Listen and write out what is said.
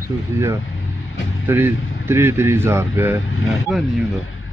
صوفیہ 30، 30 ہزار روپیہ ہے۔ میں نہیں ہوندا۔